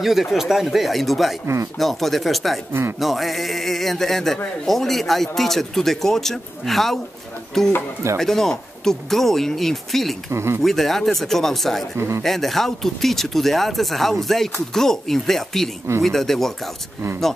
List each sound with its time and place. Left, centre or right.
0.0 s speech: centre
10.3 s speech: right
10.6 s speech: centre